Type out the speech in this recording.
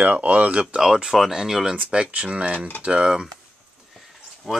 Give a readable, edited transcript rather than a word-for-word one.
They are all ripped out for an annual inspection, and